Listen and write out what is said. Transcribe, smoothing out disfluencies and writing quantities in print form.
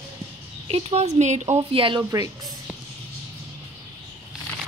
It was made of yellow bricks.